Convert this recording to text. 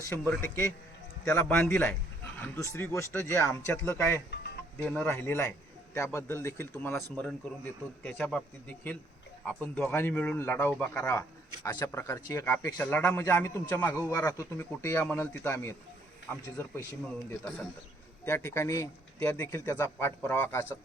100% त्याला बांधील आहे. आणि दुसरी गोष्ट, जे आमच्यातलं काय देणं राहिलेलं आहे त्याबद्दल देखील तुम्हाला स्मरण करून देतो. त्याच्या बाबतीत देखील आपण दोघांनी मिळून लढा उभा करावा अशा प्रकारची एक अपेक्षा. लढा म्हणजे आम्ही तुमच्या मागं उभा राहतो, तुम्ही कुठे या म्हणाल तिथं आम्ही येतो, आमचे जर पैसे मिळवून देत असाल तर. त्या ठिकाणी त्या देखील त्याचा पाठपुरावा.